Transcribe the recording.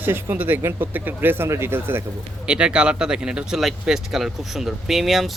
শেষ পর্যন্ত দেখবেন, প্রত্যেকটা ড্রেস আমরা ডিটেলসে দেখাবো। এটার কালারটা দেখেন, এটা হচ্ছে light paste colour, খুব সুন্দর প্রিমিয়াম।